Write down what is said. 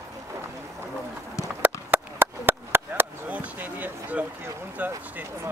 Ja, und rot steht hier, es schaut hier runter, es steht immer.